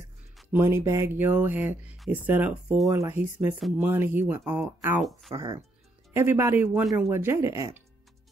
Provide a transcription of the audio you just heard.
Moneybagg Yo had it set up for. Like, he spent some money. He went all out for her. Everybody wondering where Jada at.